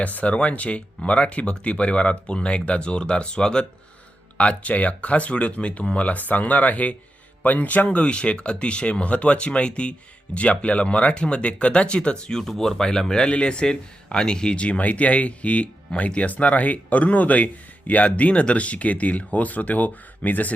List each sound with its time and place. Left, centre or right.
0.0 s speech: left
4.4 s speech: left
12.3 s speech: centre; by 20.5 s left